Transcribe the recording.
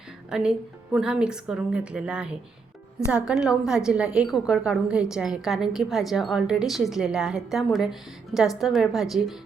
आणि पुन्हा मिक्स करून घेतलेलं आहे. झाकण लावून भाजीला एक उकळ काढून घ्यायची आहे, कारण की भाज्या ऑलरेडी शिजलेल्या आहेत, त्यामुळे जास्त वेळ भाजी.